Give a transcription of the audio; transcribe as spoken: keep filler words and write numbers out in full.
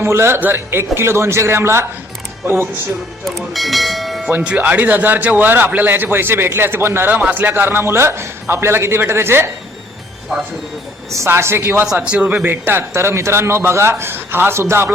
मुलं जर एक किलो दोनशे ग्रॅमला पंचवीसशे रुपयाच्या वर दिले. पंचवीस अडीच हजारच्या वर आपल्याला याचे पैसे भेटले असते, पण नरम असल्या कारणामुळं आपल्याला किती भेटतात त्याचे? सहाशे रुपये. सहाशे किंवा सातशे रुपये भेटतात. तर मित्रांनो, बघा, हा सुद्धा आपला.